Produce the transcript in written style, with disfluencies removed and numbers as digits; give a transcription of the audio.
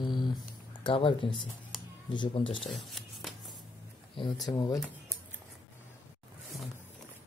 Cover কিনছি 250 টাকা। এই হচ্ছে মোবাইল।